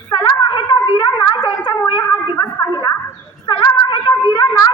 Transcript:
सलाम आहे त्या वीरांना ज्यांच्यामुळे हा दिवस पाहिला. सलाम आहे त्या वीरांना.